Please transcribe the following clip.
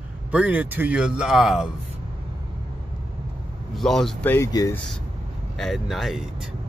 Bringing it to you live. Las Vegas at night.